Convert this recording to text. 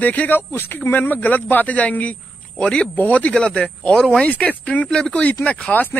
देखेगा उसके मन में गलत बातें जाएंगी और ये बहुत ही गलत है। और वहीं इसका स्क्रीन प्ले भी कोई इतना खास।